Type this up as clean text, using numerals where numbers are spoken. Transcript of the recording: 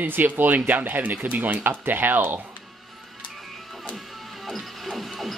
Didn't see it floating down to heaven. It could be going up to hell.